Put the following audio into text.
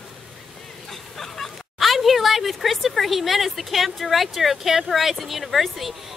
I'm here live with Christopher Jimenez, the camp director of Camp Horizon University.